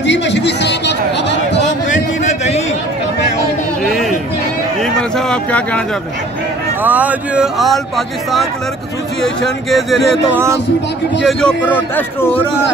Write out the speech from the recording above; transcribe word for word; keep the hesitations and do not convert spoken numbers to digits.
जी मशरफी साहब, अब जी जी मलिक साहब, आप क्या कहना चाहते हैं? आज आल पाकिस्तान क्लर्क एसोसिएशन के ज़ेरे एहतमाम ये जो प्रोटेस्ट हो रहा है।